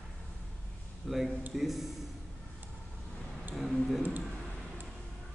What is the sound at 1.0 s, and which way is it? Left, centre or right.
Speech, centre.